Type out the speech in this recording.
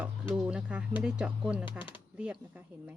รูนะคะ ไม่ได้เจาะก้นนะคะ เรียบนะคะ เห็นไหม